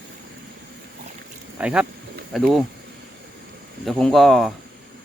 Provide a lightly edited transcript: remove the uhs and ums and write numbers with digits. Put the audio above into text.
ไปครับ ไปดู เดี๋ยวผมก็